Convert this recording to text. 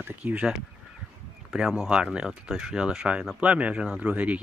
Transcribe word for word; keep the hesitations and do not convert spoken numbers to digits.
Такий вже прямо гарний. От той, що я лишаю на плем'я, вже на другий рік.